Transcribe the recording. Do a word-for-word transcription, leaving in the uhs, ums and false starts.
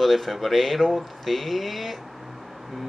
De febrero de.